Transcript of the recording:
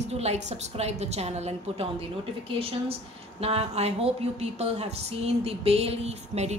Do like, subscribe the channel and put on the notifications. Now I hope you people have seen the Bayleaf